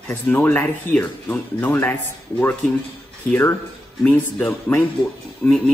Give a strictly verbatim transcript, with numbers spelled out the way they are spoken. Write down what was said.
Has no light here, no, no lights working here, means the main board, means.